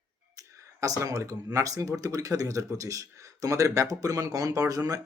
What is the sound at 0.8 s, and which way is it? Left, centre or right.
A man's voice, right.